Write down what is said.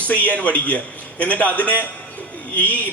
ചെയ്യാൻ പഠിക്കുക. എന്നിട്ട് അതിനെ ഈ